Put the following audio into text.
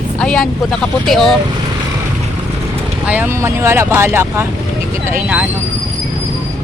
Ayan, po nakaputi oh. Ayaw mo maniwala, bahala ka. Hindi kita inaano.